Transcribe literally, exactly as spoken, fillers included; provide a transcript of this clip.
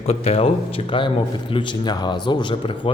Котел, чекаємо підключення газу, вже приходить.